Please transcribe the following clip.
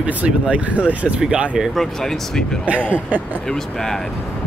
We've been sleeping like since we got here. Bro, because I didn't sleep at all. It was bad.